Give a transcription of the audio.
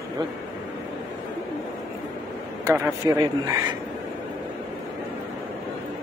Karafirin.